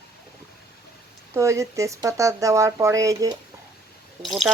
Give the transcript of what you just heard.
তো এই যে তেজপাতা দেওয়ার পরে এই যে গোটা।